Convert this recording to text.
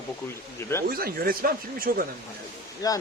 Boku gibi. O yüzden yönetmen filmi çok önemli yani. Yani.